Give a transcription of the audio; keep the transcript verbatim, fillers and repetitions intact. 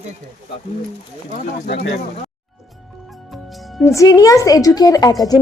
Genius Educare Academy.